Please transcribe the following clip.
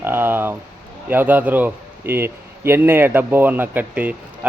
ಯಾವುದಾದ್ರೂ ಈ ಎಣ್ಣೆಯ ಡಬ್ಬವನ್ನು ಕಟ್ಟಿ.